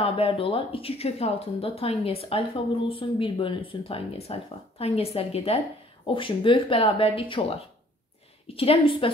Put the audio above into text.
Bərabərdir olar. 2 kök altında tangens alfa vurulsun, 1 bölünsün tangens alfa. Tangenslər gedər. Option böyük bərabərdir 2 olar. 2-dən müsbət.